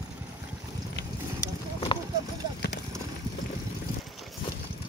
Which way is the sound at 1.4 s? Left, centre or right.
Centre.